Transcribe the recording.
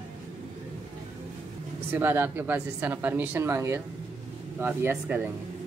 उसके बाद आपके पास इस तरह परमिशन मांगे तो आप यस करेंगे।